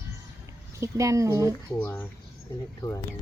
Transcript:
พริกด้านนู้น ถั่ว เรียกถั่วอะไร